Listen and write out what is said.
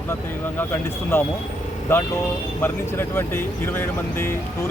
తీవ్రంగా ఖండిస్తున్నాము. దాంట్లో మరణించినటువంటి 27 మంది.